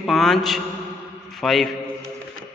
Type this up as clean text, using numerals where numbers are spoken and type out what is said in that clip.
5, 5.